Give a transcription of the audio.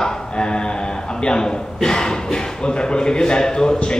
Abbiamo, oltre a quello che vi ho detto, c'è